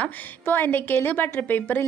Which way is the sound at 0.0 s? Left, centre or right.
Left.